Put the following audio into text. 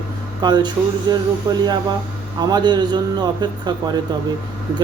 কাল সূর্যের রূপালি আভা আমাদের জন্য অপেক্ষা করে তবে।